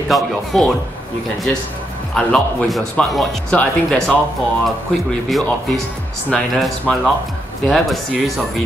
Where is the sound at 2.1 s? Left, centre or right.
Centre.